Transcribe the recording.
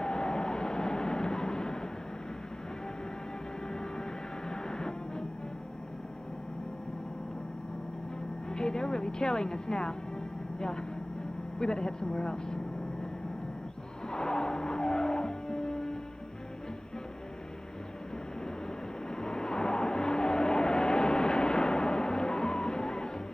Hey, they're really tailing us now. Yeah, we better head somewhere else.